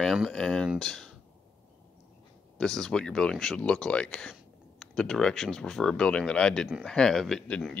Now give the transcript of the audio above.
And this is what your building should look like. The directions were for a building that I didn't have. It didn't